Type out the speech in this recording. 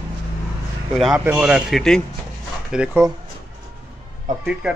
तो यहाँ पे हो रहा है फिटिंग, ये देखो अब फिट कर।